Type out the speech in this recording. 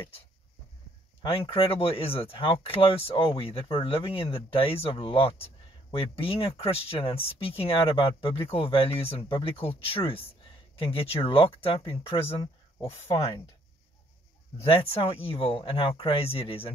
How incredible is it? How close are we that we're living in the days of Lot, where being a Christian and speaking out about biblical values and biblical truth can get you locked up in prison or fined? That's how evil and how crazy it is. And